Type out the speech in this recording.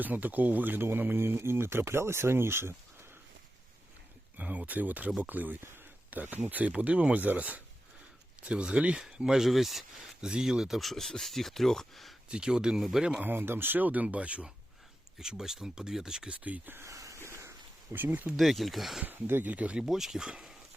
Чесно, такого вигляду вона мені і не траплялась раніше. Ага, оцей от храбакливий. Так, ну цей подивимось зараз. Це взагалі майже весь з'їли, там що з тих трьох тільки один ми беремо. Ага, вон там ще один бачу. Якщо бачите, він під веточкою стоїть. В общем, їх тут декілька грибочків.